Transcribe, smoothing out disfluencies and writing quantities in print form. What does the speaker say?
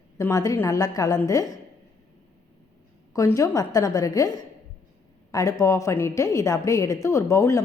இது மாதிரி நல்லா கலந்து கொஞ்சம் வத்தின பிறகு அடுப்பை ஆஃப் பண்ணிவிட்டு இதை அப்படியே எடுத்து ஒரு பவுலில்.